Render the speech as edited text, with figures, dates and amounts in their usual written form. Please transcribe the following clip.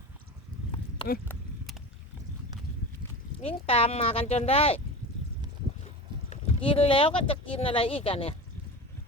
วิ่งตามมากันจนได้ กินแล้วก็จะกินอะไรอีกอะเนี่ย